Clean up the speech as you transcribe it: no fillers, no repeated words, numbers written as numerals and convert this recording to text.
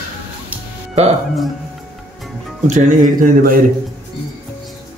ହଁ, ଟ୍ରେନିଂ ଏଇଠି ଥାଇ ବାଇରେ।